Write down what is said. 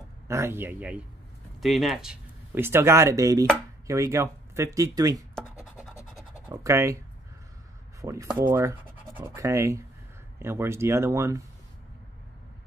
Ay, ay, ay. Three match. We still got it, baby. Here we go. 53. Okay. 44. Okay. And where's the other one?